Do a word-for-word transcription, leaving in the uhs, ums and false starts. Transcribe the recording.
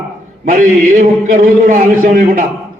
మరి ఏ ఒక్క రోజు కూడా ఆలస్యం లేకుండా.